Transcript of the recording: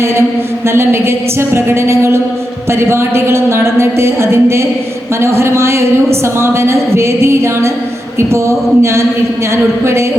നല്ല മികച്ച പ്രകടനങ്ങളും പരിപാടികളും നടന്നിട്ട് അതിന്റെ മനോഹരമായ ഒരു സമാപന വേദിയിലാണ് ഇപ്പോൾ ഞാൻ ഉൾപ്പെടെ.